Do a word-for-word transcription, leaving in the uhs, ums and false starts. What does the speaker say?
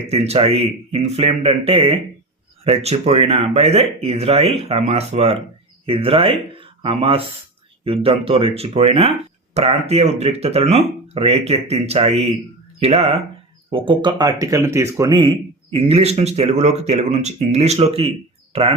రేకెత్తించాయి. Inflamed అంటే రెచ్చిపోయిన, by the Israel Hamas war. Israel Hamas యుద్ధంతో రెచ్చిపోయిన ప్రాంతీయ ఉద్రిక్తతలను రేకెత్తించాయి. ఇలా ఒక్కొక్క ఆర్టికల్ని తీసుకొని ఇంగ్లీష్ నుంచి తెలుగులోకి, తెలుగు నుంచి ఇంగ్లీష్లోకి. ట్రాన్స్.